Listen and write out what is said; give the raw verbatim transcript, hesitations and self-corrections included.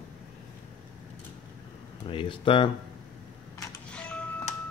Ahí está.